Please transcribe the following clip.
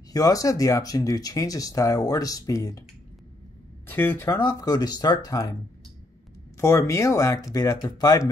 You also have the option to change the style or the speed. To turn off, go to start time. For Miio, activate after 5